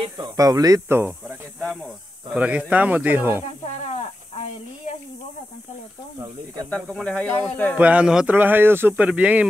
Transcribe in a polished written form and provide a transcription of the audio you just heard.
Pablito. Por aquí estamos. Por aquí estamos, dijo. A Elías y vos alcanzarlo a todos. ¿Y qué tal? ¿Cómo les ha ido a ustedes? Pues a nosotros les ha ido súper bien.